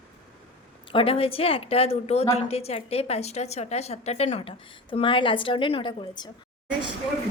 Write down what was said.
কটা হয়েছে? একটা, দুটো, তিনটে, চারটে, পাঁচটা, ছটা, সাতটা, আটটা, নটা। তো মায়ের লাস্ট রাউন্ডে নটা করেছে।